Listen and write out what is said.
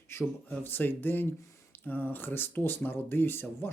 Щоб в цей день Христос народився в